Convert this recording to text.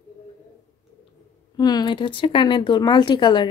এটা হচ্ছে কানের দুল, মাল্টি কালার।